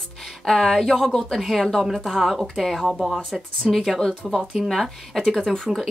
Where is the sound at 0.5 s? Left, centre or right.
Centre.